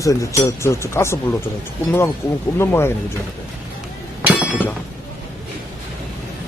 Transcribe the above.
그래서 이제 저 가스불로 저 굽는 모양이네, 그죠? 그죠?